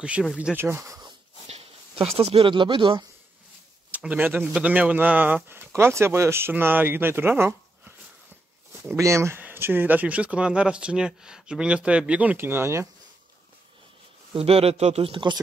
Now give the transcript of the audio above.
Kosimy, jak widać, o. Teraz to zbiorę dla bydła. Będę miał na kolację, bo jeszcze na jutro rano. Bo nie wiem, czy dać im wszystko na naraz, czy nie, żeby nie dostały biegunki, no nie. Zbiorę to, tu jest ten koszyk.